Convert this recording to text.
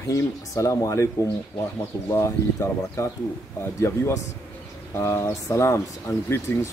Assalamu alaikum warahmatullahi taala wabarakatuh. Dear viewers, salams and greetings.